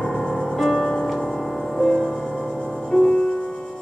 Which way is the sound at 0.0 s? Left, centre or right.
Centre.